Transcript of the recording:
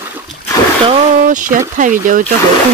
Số sẽ thay video cho hộ.